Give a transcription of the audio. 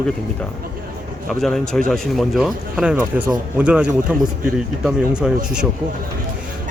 됩니다. 아버지 하나님, 저희 자신이 먼저 하나님 앞에서 온전하지 못한 모습들이 있다면 용서하여 주시옵고.